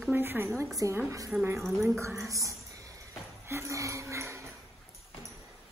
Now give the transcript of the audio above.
My final exam for my online class, and then.